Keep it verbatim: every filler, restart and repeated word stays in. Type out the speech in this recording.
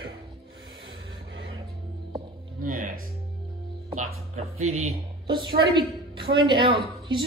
Yes. Lots of graffiti. Let's try to be kind to Alan. He's just